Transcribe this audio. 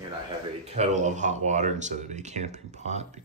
And I have a kettle of hot water instead of a camping pot.